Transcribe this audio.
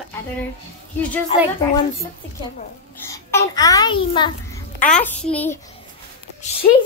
Editor. He's just like the one. Flip the camera. And I'm Ashley. She's